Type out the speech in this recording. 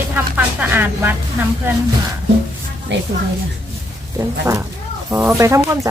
ทำความสะอาดวัดน้ำเพื่อนค่ะ ได้ตัวใดล่ะ เดี๋ยวฝากอ๋อไปทำความสะ